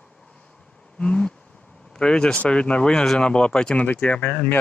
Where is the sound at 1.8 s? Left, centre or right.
Centre.